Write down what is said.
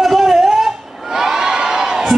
Gore.